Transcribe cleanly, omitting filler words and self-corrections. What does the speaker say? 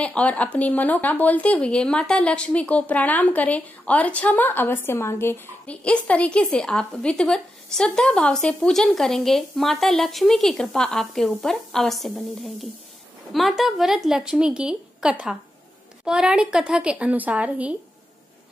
और अपनी मनोकामना बोलते हुए माता लक्ष्मी को प्रणाम करें और क्षमा अवश्य मांगे। इस तरीके से आप विधिवत श्रद्धा भाव से पूजन करेंगे, माता लक्ष्मी की कृपा आपके ऊपर अवश्य बनी रहेगी। माता वरद लक्ष्मी की कथा। पौराणिक कथा के अनुसार ही।